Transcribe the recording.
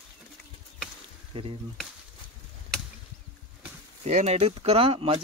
தெரியுது. தேனை எடுத்துக்கிறோம்.